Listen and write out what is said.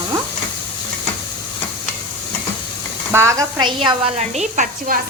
బాగా ఫ్రై అవ్వాలండి, పచ్చివాసన.